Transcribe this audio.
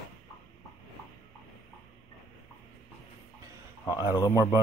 I'll add a little more butter.